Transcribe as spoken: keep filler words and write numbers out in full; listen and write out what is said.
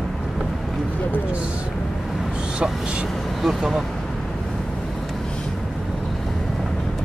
Sa- ş- dur tamam.